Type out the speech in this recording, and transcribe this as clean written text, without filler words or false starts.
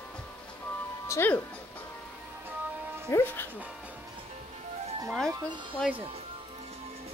2. Why is poison?